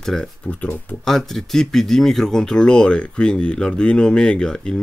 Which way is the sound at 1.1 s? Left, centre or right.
Centre.